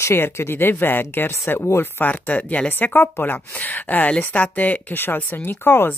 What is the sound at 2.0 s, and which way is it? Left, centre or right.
Speech, left.